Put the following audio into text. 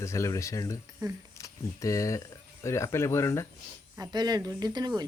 Celebration ಮತ್ತೆ ಅಪ್ಪೆಲ್ಲ ಬೋರಂಡ. ಅಪ್ಪೆಲ್ಲ ದುಡ್ಡಿತ್ತನ ಬೋಲಿ.